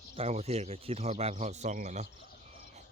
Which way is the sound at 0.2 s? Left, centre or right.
Right.